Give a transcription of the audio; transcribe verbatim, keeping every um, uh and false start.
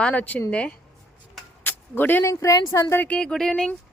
వాన వచ్చిందే. Good evening friends, అందరికీ గుడ్ ఈవినింగ్.